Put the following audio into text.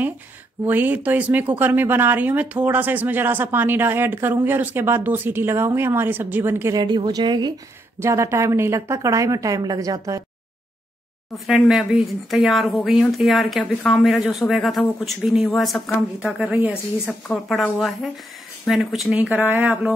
वही तो इसमें कुकर में बना रही हूँ मैं, थोड़ा सा इसमें जरा सा पानी ऐड करूंगी और उसके बाद 2 सीटी लगाऊंगी, हमारी सब्जी बन के रेडी हो जाएगी। ज़्यादा टाइम नहीं लगता, कढ़ाई में टाइम लग जाता है। तो फ्रेंड मैं अभी तैयार हो गई हूँ। तैयार क्या, अभी काम मेरा जो सुबह का था वो कुछ भी नहीं हुआ, सब काम गीता कर रही है, ऐसे ही सब पड़ा हुआ है, मैंने कुछ नहीं कराया है। आप लोग।